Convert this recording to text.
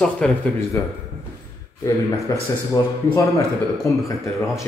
Sağ tərəfdə bizdə belə bir mətbəx hissəsi var. Yuxarı mərtəbədə kombi xətləri rahat.